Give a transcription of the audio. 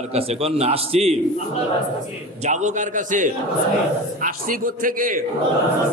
কাছে। কন্যা আসছি, যাবো কার কাছে? আসছি কোত্থেকে?